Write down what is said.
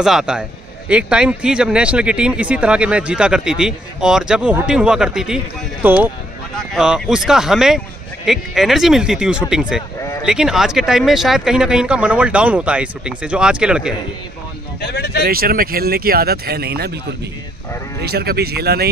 मज़ा आता है। एक टाइम थी जब नेशनल की टीम इसी तरह के मैच जीता करती थी और जब वो हुटिंग हुआ करती थी तो उसका हमें एक एनर्जी मिलती थी उस हुटिंग से। लेकिन आज के टाइम में शायद कहीं ना कहीं इनका मनोबल डाउन होता है इस हुटिंग से, जो आज के लड़के हैं। प्रेशर में खेलने की आदत है नहीं ना, बिल्कुल भी प्रेशर कभी झेला नहीं।